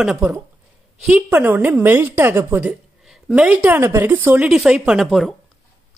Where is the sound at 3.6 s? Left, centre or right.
Right.